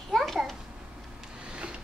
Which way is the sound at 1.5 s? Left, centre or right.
Right.